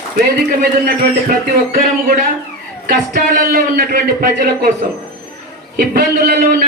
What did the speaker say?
వేదిక మీద ఉన్నటువంటి ప్రతి ఒక్కరం కూడా కష్టాలలో ఉన్నటువంటి ప్రజల కోసం, ఇబ్బందులలో ఉన్న.